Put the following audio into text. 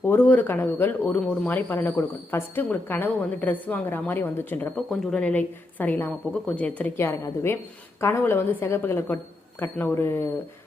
ஒரு ஒரு கனவுகள் ஒரு ஒரு மாதிரி பலனை கொடுக்கும். ஃபஸ்ட்டு உங்களுக்கு கனவு வந்து ட்ரெஸ் வாங்குற மாதிரி வந்துச்சுன்றப்போ கொஞ்சம் உடல்நிலை சரியில்லாமல் போக கொஞ்சம் எச்சரிக்கையாக இருங்க. அதுவே கனவுல வந்து சிகப்பு கலர் கட்டின ஒரு